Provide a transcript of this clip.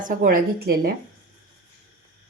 असा गोळा घेतलेला आहे.